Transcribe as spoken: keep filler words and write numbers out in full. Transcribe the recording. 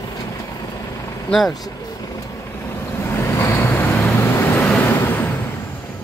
No.